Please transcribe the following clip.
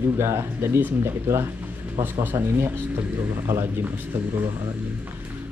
Juga. Jadi semenjak itulah kos-kosan ini, astagfirullahaladzim, astagfirullahaladzim.